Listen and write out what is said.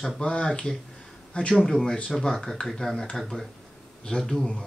Собаке. О чем думает собака, когда она как бы задумалась?